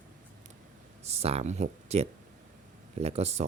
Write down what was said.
3 6 7 และก็